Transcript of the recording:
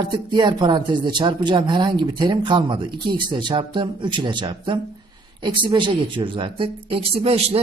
Artık diğer parantezde çarpacağım herhangi bir terim kalmadı. 2x ile çarptım, 3 ile çarptım. Eksi 5'e geçiyoruz artık. Eksi 5 ile